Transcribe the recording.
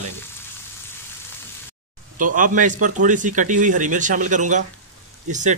तो अब मैं इस पर थोड़ी सी कटी हुई हरी मिर्च शामिल करूंगा, इससे।